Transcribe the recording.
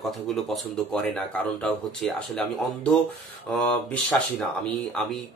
কথাগুলো পছন্দ করে না। কারণটাও হচ্ছে আসলে আমি অন্ধ বিশ্বাসী না, আমি আমি।